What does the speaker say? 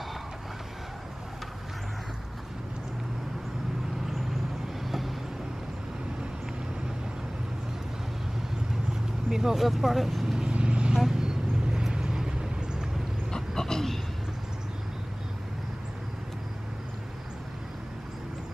Be hold up part up. Huh?